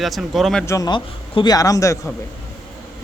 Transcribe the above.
যাচ্ছেন, গরমের জন্য খুবই আরামদায়ক হবে।